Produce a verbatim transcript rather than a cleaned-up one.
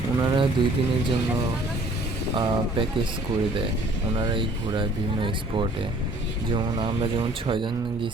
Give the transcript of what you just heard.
ওনারা দুই দিনের জন্য প্যাকেজ করে দেয়, ওনারাই ঘোরায় বিভিন্ন স্পটে। যেমন আমরা যেমন ছয়জন।